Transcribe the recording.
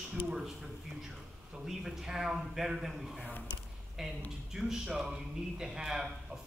Stewards for the future, to leave a town better than we found it. And to do so, you need to have a